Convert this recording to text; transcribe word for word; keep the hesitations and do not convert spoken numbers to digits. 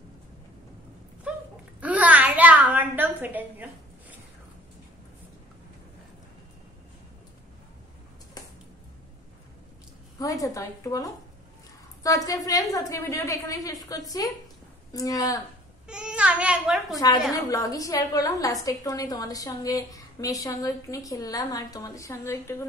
আরে আমারটাও ফেটে দিল। হয়েছে তো একটু বলো। তো আজকে ফ্রেন্ডস, আজকে ভিডিওটা এখানেই শেষ করছি। আমি একবার সারাদিনের ব্লগই শেয়ার করলাম, লাস্টে একটু তোমাদের সঙ্গে মেয়ের সঙ্গে একটু খেললাম আর তোমাদের সঙ্গে একটু।